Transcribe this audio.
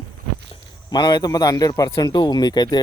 మనమైతే మొత్తం 100% మీకైతే.